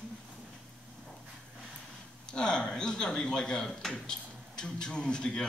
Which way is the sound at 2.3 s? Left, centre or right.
Left.